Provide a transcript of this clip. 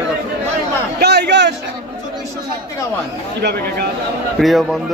Tiger. কিভাবে কাকা? প্রিয় বন্ধু।